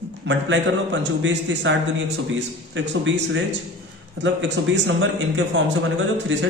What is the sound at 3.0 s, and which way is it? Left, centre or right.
Speech, right.